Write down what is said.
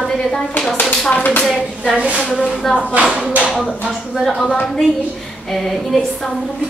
Ederken aslında sadece dernek alanında başvuruları alan değil, yine İstanbul'un bir